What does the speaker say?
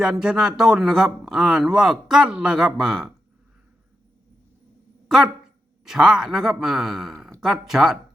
ญชนะต้นนะครับอ่านว่ากัดนะครับ กัจฉะนะครับ กัจฉะ